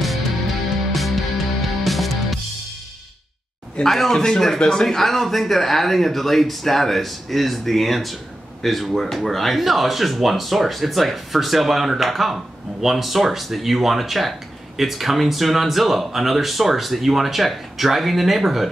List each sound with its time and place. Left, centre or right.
0.9 s music: centre
3.8 s speech: centre
4.1 s speech: centre